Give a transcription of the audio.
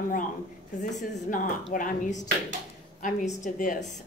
I'm wrong, because this is not what I'm used to. I'm used to this.